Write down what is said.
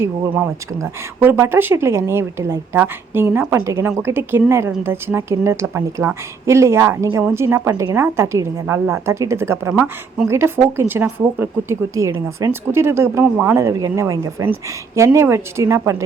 ஓரமாக வச்சுக்கோங்க. ஒரு பட்டர் ஷீட்டில் எண்ணெயை விட்டு லைட்டாக நீங்கள் என்ன பண்ணுறீங்கன்னா, உங்கள்கிட்ட கிண்ணம் இருந்துச்சுன்னா கிண்ணத்தில் பண்ணிக்கலாம். இல்லையா நீங்கள் வந்து என்ன பண்ணுறீங்கன்னா தட்டிடுங்க. நல்லா தட்டிட்டதுக்கப்புறமா உங்கள்கிட்ட ஃபோக் இருந்துச்சுன்னா ஃபோக்கில் குத்தி குத்தி எடுங்க ஃப்ரெண்ட்ஸ். குத்திட்டதுக்கப்புறமா வானலில் எண்ணெய் வைங்க ஃப்ரெண்ட்ஸ். எண்ணெய் வச்சுட்டு என்ன பண்ணுறீங்க?